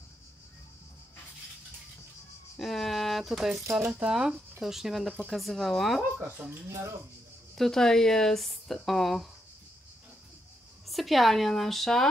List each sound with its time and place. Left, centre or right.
2.6 s speech: centre
6.1 s speech: right
6.7 s speech: right
7.5 s speech: centre
10.9 s a woman's voice: centre